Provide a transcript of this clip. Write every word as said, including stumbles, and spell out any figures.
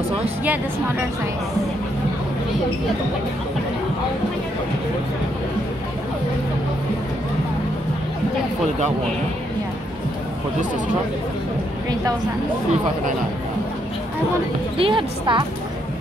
Size? Yeah, the smaller size. For that one, Yeah. For this is truck, three thousand. three five nine nine. I want. Do you have stock?